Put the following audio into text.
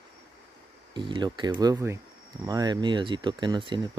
Y lo que fue, fue. Vamos a ver mi Diosito que nos tiene.